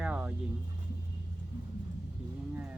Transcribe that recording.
หญิง หญิงยังไง